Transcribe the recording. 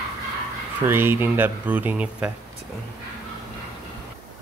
Creating that brooding effect.